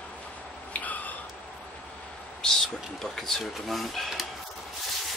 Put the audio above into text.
I'm sweating buckets here at the moment.